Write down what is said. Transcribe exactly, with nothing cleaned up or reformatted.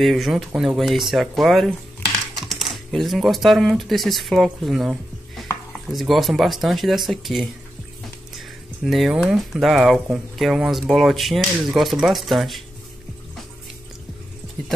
Veio junto quando eu ganhei esse aquário. Eles não gostaram muito desses flocos não. Eles gostam bastante dessa aqui, Neon da Alcon, que é umas bolotinhas, eles gostam bastante. E